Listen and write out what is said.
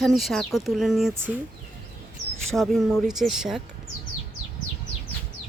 এখানে শাকও তুলে নিয়েছি, সবই মরিচের শাক।